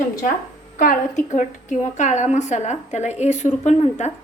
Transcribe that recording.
चमचा काळं तिखट किंवा काळा मसाला, त्याला येसूर पण म्हणतात.